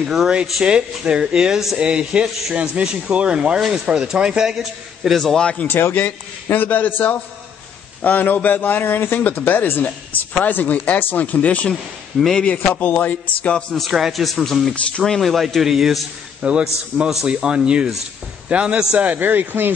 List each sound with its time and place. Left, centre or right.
0.0 s a man's voice: centre
0.7 s a man's voice: centre
3.5 s a man's voice: centre
5.4 s a man's voice: centre
5.7 s a man's voice: left
11.7 s speech: centre
12.4 s a man's voice: left
13.7 s speech: centre
14.7 s speech: centre
15.1 s speech: centre
16.3 s a man's voice: right
16.9 s speech: centre
17.3 s speech: centre; by 19.7 s right